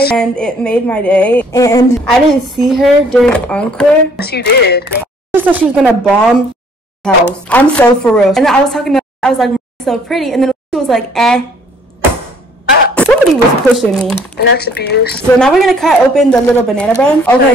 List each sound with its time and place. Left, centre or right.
0.1 s a woman's voice: centre
2.0 s a woman's voice: centre
4.2 s speech: left
5.3 s a woman's voice: centre
12.9 s a woman's voice: centre
14.5 s speech: left
15.3 s a woman's voice: centre